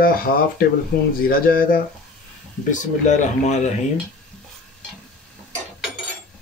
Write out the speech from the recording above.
Half table spoon ज़ीरा जाएगा। बिस्मिल्लाहिर्रहमानिर्रहीम।